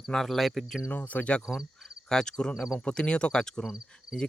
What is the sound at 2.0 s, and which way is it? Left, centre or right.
Cricket, centre.